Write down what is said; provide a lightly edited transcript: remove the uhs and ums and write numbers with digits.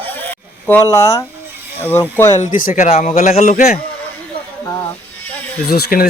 কলা এবং কয়েল দিছে কেরা? আমাকে এলাকার লোকে জুস কিনে।